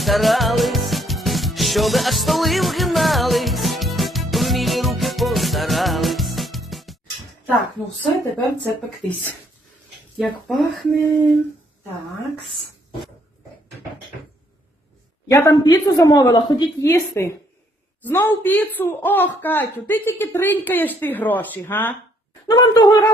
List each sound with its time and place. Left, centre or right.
0.0 s music: centre
8.2 s speech: centre
15.3 s a man's voice: centre